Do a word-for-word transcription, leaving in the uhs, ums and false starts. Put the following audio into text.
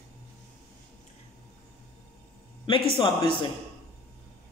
Men ki sa w ap bezwen.